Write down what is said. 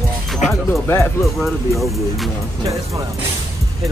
If I can do a backflip, bro, it'll be over with, you know what I'm saying? Check this one out.